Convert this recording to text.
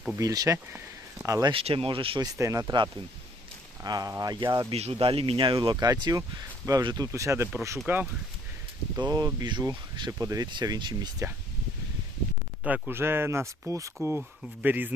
Побільше, але ще може щось та й натрапимо. А я біжу далі, міняю локацію, бо я вже тут усяде прошукав, то біжу ще подивитися в інші місця. Так, уже на спуску в Берізниці.